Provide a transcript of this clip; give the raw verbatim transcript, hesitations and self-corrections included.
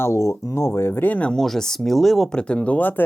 Нове Время може сміливо претендувати.